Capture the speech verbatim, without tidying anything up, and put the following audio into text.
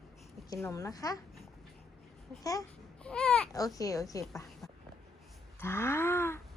ไปกินนมนะคะ โอเค โอเค โอเคไปไปจ้า